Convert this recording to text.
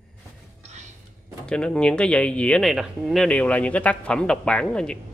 Cho nên những cái dĩa này nè, nó đều là những cái tác phẩm độc bản anh chị.